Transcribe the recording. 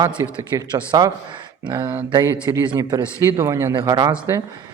В таких часах, де є ці різні переслідування, негаразди.